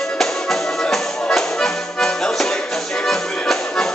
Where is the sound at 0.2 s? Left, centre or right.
Centre.